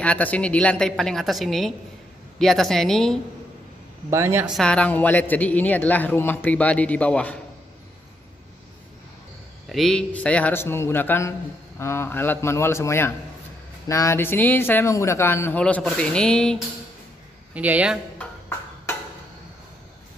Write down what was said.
Atas ini, di lantai paling atas ini, di atasnya ini banyak sarang walet. Jadi ini adalah rumah pribadi di bawah. Jadi saya harus menggunakan alat manual semuanya. Nah, di sini saya menggunakan holo seperti ini. Ini dia ya.